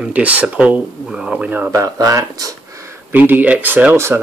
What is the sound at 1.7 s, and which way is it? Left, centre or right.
Speech, right.